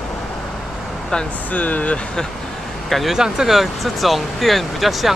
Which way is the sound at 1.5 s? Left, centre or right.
Left.